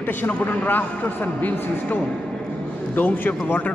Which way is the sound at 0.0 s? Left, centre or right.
Left.